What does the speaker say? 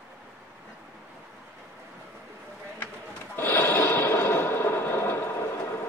(no speech)